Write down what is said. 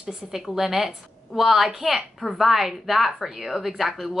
Specific limits. While I can't provide that for you of exactly what